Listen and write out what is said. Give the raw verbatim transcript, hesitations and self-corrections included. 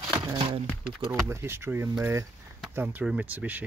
And we've got all the history in there done through Mitsubishi.